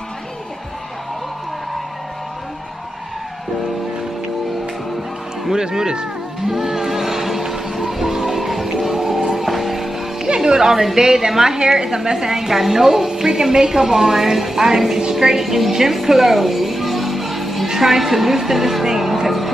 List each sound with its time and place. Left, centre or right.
5.5 s speech: right
6.5 s music: centre
10.2 s a woman's voice: right; by 15.7 s centre
15.9 s music: centre
17.6 s a woman's voice: centre